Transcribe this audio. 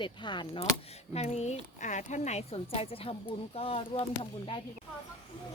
ด็จผ่านเนาะทางนี้ท่านไหนสนใจจะทำบุญก็ร่วมทำบุญได้ที่